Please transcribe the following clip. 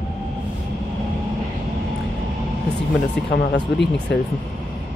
Da sieht man, dass die Kameras wirklich nichts helfen.